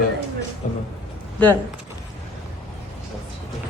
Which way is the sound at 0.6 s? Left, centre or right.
Left.